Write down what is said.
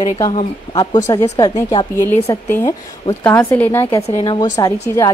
का हम आपको सजेस्ट करते हैं कि आप ये ले सकते हैं। वो कहाँ से लेना है, कैसे लेना है, वो सारी चीज़ें।